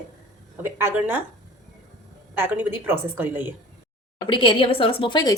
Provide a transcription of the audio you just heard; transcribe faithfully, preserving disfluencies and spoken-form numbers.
હવે આગળના આગળની બધી પ્રોસેસ કરી લઈએ. આપણી કેરી હવે સરસ બફાઈ ગઈ.